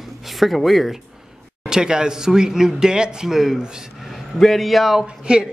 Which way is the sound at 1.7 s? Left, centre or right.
Centre.